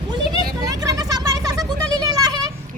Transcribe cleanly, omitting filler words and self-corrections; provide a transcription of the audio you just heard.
मुलींनीच लेकरांना सांभाळायचं असं कुठं लिहिलेलं आहे?